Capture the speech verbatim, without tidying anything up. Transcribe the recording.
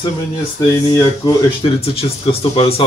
Víceméně stejný jako E čtyřicet šest sto padesát.